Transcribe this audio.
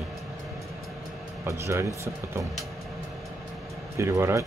Поджарится, потом переворачиваем.